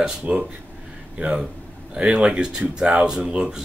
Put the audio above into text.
Best look. You know, I didn't like his 2000 look.